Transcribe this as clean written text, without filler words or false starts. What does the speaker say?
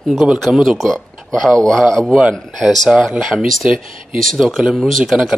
gobolka Mudug. Waxa uu ahaa abwaan, heesaa, laxamiiste iyo sidoo kale muusigana.